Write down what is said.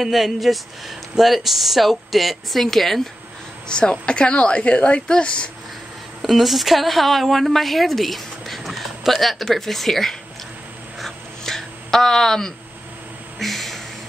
And then just let it sink in. So I kind of like it like this. And this is kind of how I wanted my hair to be. But at the purpose here.